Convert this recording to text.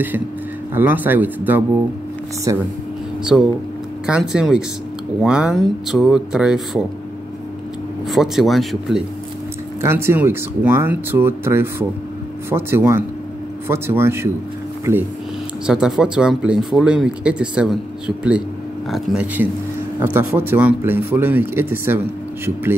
Alongside with 77. So counting weeks 1, 2, 3, 4, 41 should play. Counting weeks 1, 2, 3, 4, 41, 41 should play. So after 41 playing, following week 87 should play at machine. After 41 playing, following week 87 should play.